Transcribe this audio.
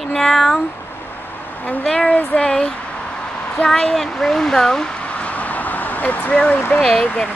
Now, and there is a giant rainbow. It's really big and